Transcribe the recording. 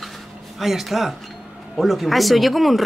Ah, ya está. Hola, qué bueno. Ah, se oye como un